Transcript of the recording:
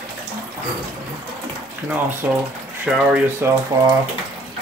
You can also shower yourself off.